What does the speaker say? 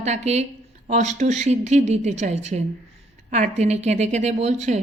তাকে অষ্টসিদ্ধি দিতে চাইছেন। আর তিনি কেঁদে কেঁদে বলছেন।